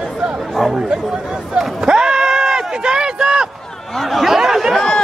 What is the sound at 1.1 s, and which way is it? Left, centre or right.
Speech, centre.